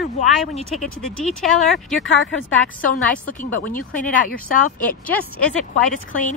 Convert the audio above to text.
Why, when you take it to the detailer, your car comes back so nice looking, but when you clean it out yourself, it just isn't quite as clean.